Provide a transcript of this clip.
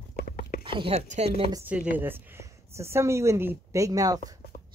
I have 10 minutes to do this. So some of you in the Big Mouth.